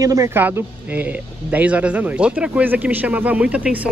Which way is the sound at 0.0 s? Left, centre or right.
Centre.